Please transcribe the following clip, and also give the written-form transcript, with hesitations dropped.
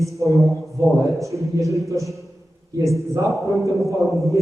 Swoją wolę, czyli jeżeli ktoś jest za projektem uchwały, mówi.